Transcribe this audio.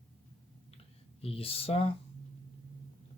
Іса.